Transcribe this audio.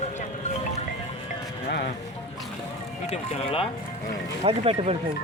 YouTube ఛానలా? అగ్గిపెట్ట పడిపోయింది.